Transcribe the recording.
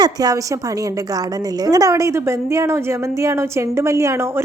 അത്യാവശ്യം പണിയുണ്ട് ഗാർഡനിൽ. നിങ്ങളുടെ അവിടെ ഇത് ബന്ദിയാണോ ജമന്തിയാണോ ചെണ്ടുമല്ലിയാണോ?